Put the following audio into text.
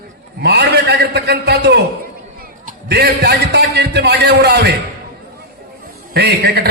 ಮಾಡಬೇಕಾಗಿರ್ತಕ್ಕಂಥದ್ದು ದೇಹ ತ್ಯಾಗಿತಾ ಕೀರ್ತಿ ಮಾಗೆ ಊರಾವೆ. ಹೇ ಕೈ.